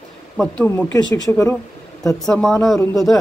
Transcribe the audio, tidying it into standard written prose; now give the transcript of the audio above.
ಮತ್ತು ಮುಖ್ಯ ಶಿಕ್ಷಕರು ತತ್ಸಮಾನ ವೃಂದದ.